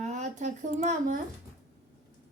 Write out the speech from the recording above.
Takılma mı?